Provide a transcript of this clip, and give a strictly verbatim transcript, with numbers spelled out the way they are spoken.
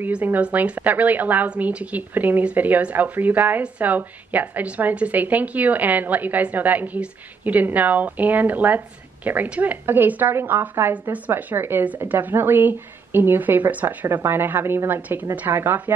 Using those links. That really allows me to keep putting these videos out for you guys. So yes, I just wanted to say thank you and let you guys know that in case you didn't know. And let's get right to it. Okay, starting off guys, this sweatshirt is definitely a new favorite sweatshirt of mine. I haven't even like taken the tag off yet.